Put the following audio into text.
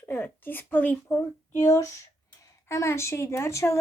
Evet, DisplayPort diyor. Hemen şeyi de açalım.